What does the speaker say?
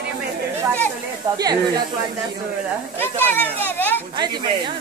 Mette il fazzoletto Chi è quella da sola? Che c'è da vedere? Hai di mangiare?